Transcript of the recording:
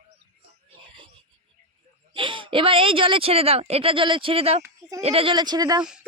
এবার এই জলে ছেড়ে দাও, এটা জলে ছেড়ে দাও, এটা জলে ছেড়ে দাও।